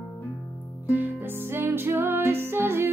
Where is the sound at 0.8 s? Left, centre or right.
Right.